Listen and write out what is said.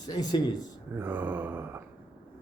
쌩쌩이지. 야.